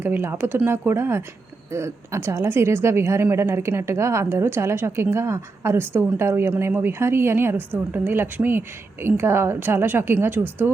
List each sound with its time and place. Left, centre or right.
0.0 s a woman's voice: right